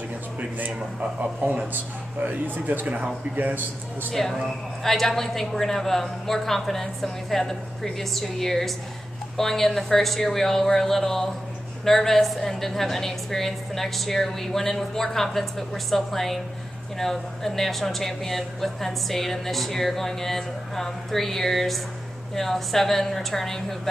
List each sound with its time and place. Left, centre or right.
0.4 s speech: right
4.1 s a woman's voice: centre